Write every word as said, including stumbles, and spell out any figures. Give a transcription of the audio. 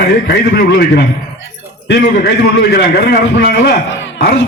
கைது பண்ணி உள்ள வைக்கிறாங்க. திமுக கைது பண்ணி உள்ள வைக்கிறாங்க. கருணாநிதி அரெஸ்ட் பண்ணாங்களா? அரசு.